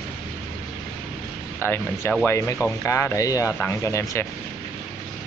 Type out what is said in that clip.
Đây mình sẽ quay mấy con cá để tặng cho anh em xem.